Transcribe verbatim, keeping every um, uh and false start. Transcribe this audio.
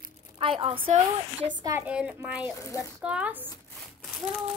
I also just got in my lip gloss little.